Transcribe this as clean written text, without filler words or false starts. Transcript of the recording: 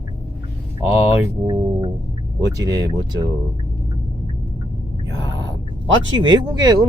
아이고, 멋지네, 멋져. 야, 마치 외국의 어느